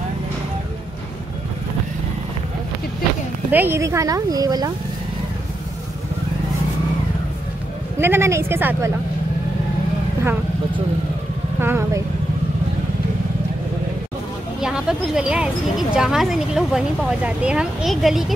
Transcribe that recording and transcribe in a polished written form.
कितने के हैं? भैया ये दिखाना, ये वाला। नहीं नहीं नहीं, इसके साथ वाला। हाँ बच्चों। हाँ हाँ भाई। यहाँ पर कुछ गलियाँ ऐसी हैं कि जहाँ से निकलो वहीं पहुँच जाते हैं। हम एक गली के।